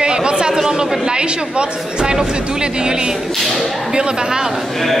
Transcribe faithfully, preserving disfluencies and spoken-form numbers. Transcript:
Wat staat er dan op het lijstje of wat zijn nog de doelen die jullie willen behalen?